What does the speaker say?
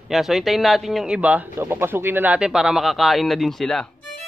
Yan, so hintayin natin yung iba. So papasukin na natin para makakain na din sila.